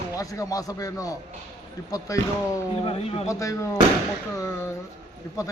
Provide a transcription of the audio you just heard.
ವಾರ್ಷಿಕ ಮಹಾಸಭೆಯನ್ನು 25 25 9 25.